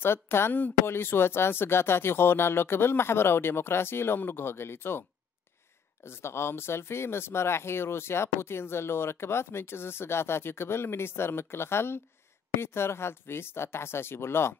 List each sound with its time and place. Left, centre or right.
0.0 s speech: left
6.0 s speech: left